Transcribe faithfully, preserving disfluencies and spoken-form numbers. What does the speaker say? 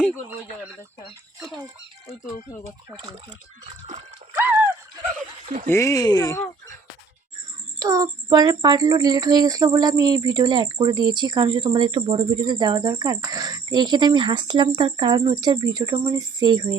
কি করবো ওই জায়গাটা দেখা। কোথায়? ওই তো ওখানে গর্ত হয়েছে। এই। তো পরের পার্টগুলো ডিলিট হয়ে গেছিলো বলে আমি এই ভিডিওটা অ্যাড করে দিয়েছি, কারণ হচ্ছে তোমাদের একটু বড় ভিডিওতে দেওয়া দরকার। তো এখানে আমি হাসলাম, তার কারণ হচ্ছে আর ভিডিওটা মানে সেই হয়ে।